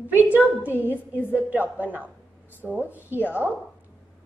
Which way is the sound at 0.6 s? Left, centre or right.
Right.